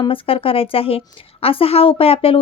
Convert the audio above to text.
नमस्कार करायचा आहे. असा हा उपाय आपल्याला.